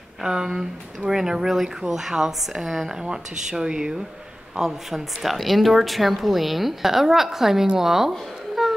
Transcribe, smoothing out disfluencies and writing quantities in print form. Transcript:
We're in a really cool house and I want to show you all the fun stuff. Indoor trampoline, a rock climbing wall.